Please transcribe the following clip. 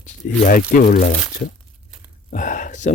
얇게 올라왔죠. 아,